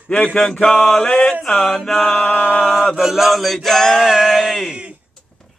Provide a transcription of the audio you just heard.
You can call it another lonely day.